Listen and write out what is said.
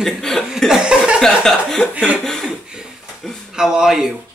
How are you?